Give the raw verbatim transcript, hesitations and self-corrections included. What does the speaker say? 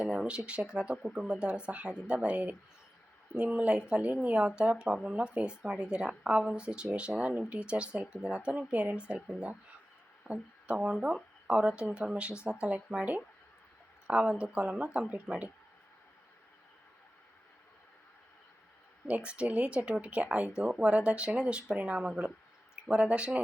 ಶಿಕ್ಷಕರ ಅಥವಾ ಕುಟುಂಬದವರ ಸಹಾಯದಿಂದ ಬರೆಯಿರಿ. ನಿಮ್ಮ ಲೈಫಲ್ಲಿ ನೀವು ಯಾವ ಥರ ಪ್ರಾಬ್ಲಮ್ನ ಫೇಸ್ ಮಾಡಿದ್ದೀರಾ, ಆ ಒಂದು ಸಿಚುವೇಶನ್ನ ನಿಮ್ಮ ಟೀಚರ್ಸ್ ಹೆಲ್ಪಿಂದ ಅಥವಾ ನಿಮ್ಮ ಪೇರೆಂಟ್ಸ್ ಹೆಲ್ಪಿಂದ ಅಂತ ತೊಗೊಂಡು ಅವ್ರ ಹತ್ರ ಇನ್ಫಾರ್ಮೇಷನ್ಸ್ನ ಕಲೆಕ್ಟ್ ಮಾಡಿ ಆ ಒಂದು ಕಾಲಮ್ನ ಕಂಪ್ಲೀಟ್ ಮಾಡಿ. ನೆಕ್ಸ್ಟ್ ಇಲ್ಲಿ ಚಟುವಟಿಕೆ ಐದು, ವರದಕ್ಷಿಣೆ ದುಷ್ಪರಿಣಾಮಗಳು. ವರದಕ್ಷಿಣೆ.